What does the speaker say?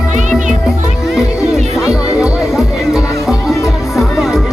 นี่คือสาวน้อยเอวไว้ครับเอกลักษณ์ของทีมงานสาวน้อยเพ